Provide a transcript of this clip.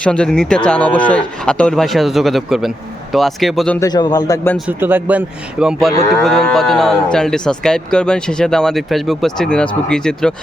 যদি নিতে চান অবশ্যই আতাউর ভাইয়ের সাথে যোগাযোগ করবেন। তো আজকে এ পর্যন্তই, সবাই ভালো থাকবেন, সুস্থ থাকবেন এবং পরবর্তী প্রতিবেদন পাওয়ার জন্য আমাদের চ্যানেলটি সাবস্ক্রাইব করবেন। সেই সাথে আমাদের ফেসবুক পেজটি দিনাজপুর কৃষিচিত্র।